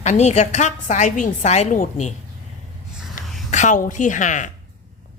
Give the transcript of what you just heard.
อันนี้ก็คักสายวิ่งสายรูดนี่ เข้าที่ 5